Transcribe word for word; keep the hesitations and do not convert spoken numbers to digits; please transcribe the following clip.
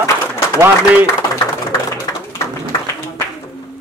उहाँहरूले।